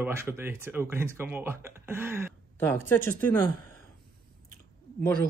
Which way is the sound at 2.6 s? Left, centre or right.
Centre.